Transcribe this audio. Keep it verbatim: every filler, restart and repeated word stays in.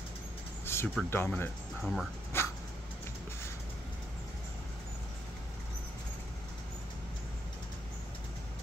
Super dominant Hummer.